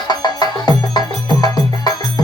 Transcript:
(no speech)